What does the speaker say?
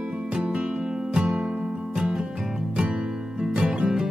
(no speech)